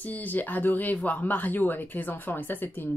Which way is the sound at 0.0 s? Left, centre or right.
Left.